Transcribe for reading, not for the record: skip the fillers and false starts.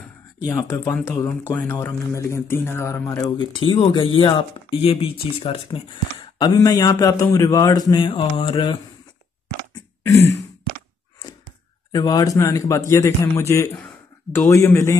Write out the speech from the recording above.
यहाँ पे 1000 कॉइन और हमें मिल गए, 3000 हमारे हो गए, ठीक हो गया। ये आप ये भी चीज़ कर सकते हैं। अभी मैं यहाँ पे आता हूँ रिवार्ड्स में, और रिवार्ड्स में आने के बाद ये देखें मुझे 2 ये मिले।